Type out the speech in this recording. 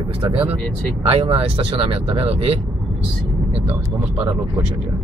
Está vendo? Bien, sí. Hay um estacionamento, tá vendo? E? Sim. Então, vamos para o coche allá.